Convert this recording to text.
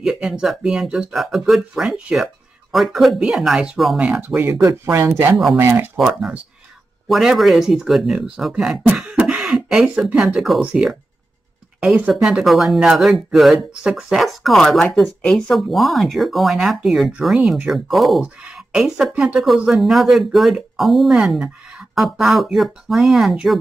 ends up being just a good friendship, or it could be a nice romance where you're good friends and romantic partners. Whatever it is, he's good news, okay? Ace of Pentacles here. Ace of Pentacles, another good success card, like this Ace of Wands. You're going after your dreams, your goals. Ace of Pentacles, another good omen about your plans, your